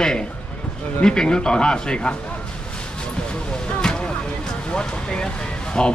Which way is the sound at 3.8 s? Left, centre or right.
Centre.